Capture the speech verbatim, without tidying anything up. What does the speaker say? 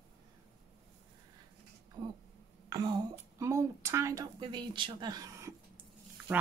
Oh, I'm all, I'm all tied up with each other.